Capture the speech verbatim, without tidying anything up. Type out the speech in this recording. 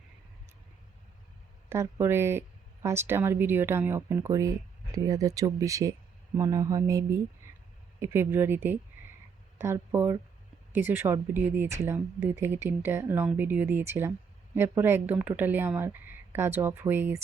তারপরে ফার্স্ট আমার ভিডিওটা আমি ওপেন করি দুই হাজার চব্বিশে মনে হয়, মেবি ফেব্রুয়ারিতেই। তারপর কিছু শর্ট ভিডিও দিয়েছিলাম, দুই থেকে তিনটা লং ভিডিও দিয়েছিলাম। এরপরে একদম টোটালি আমার কাজ অফ হয়ে গেছে।